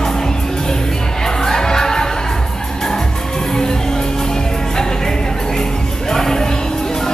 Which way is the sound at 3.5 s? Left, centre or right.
Centre.